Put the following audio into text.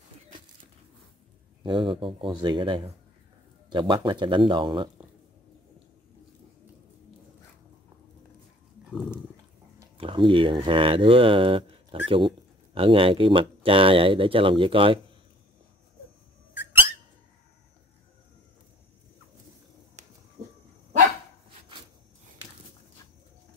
Con gì ở đây không? Cho bắt nó, cho đánh đòn nó. Làm gì thằng Hà đứa tập trung ở ngay cái mặt cha vậy để cha làm gì coi.